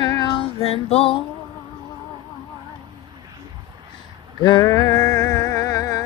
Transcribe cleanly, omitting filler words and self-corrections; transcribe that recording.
Girls and boys, girls.